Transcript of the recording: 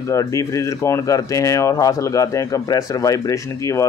डीफ्रीजर को ऑन करते हैं और हाथ लगाते हैं कंप्रेसर वाइब्रेशन की आवाज़।